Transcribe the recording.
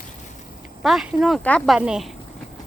ไปพี่น้องกลับบ้านนี่